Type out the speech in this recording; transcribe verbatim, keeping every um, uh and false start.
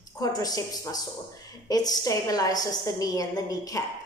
Quadriceps muscle. It stabilizes the knee and the kneecap.